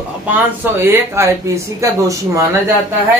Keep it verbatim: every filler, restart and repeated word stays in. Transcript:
पाँच सौ एक I P C का दोषी माना जाता है।